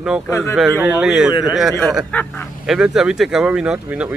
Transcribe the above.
No, because it's very late. Every time we take over, we not.